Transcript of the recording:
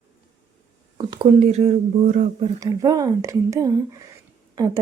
ಕುತ್ಕೊಂಡಿರೋರು bore ಆಗಿ ಬರುತ್ತಲ್ವ, ಅದರಿಂದ ಆ ಥರ.